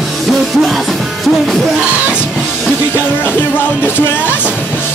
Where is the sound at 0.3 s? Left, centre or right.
Centre.